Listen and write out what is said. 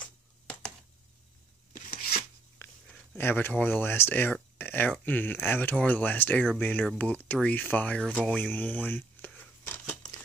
Avatar: The Last Airbender, Book 3, Fire, Volume 1.